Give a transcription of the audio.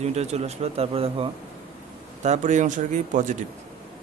Metre চলে আসলো। তারপরে দেখো, তারপরে এই অংশটা কি পজিটিভ।